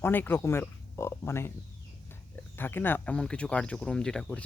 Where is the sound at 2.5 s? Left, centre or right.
Centre.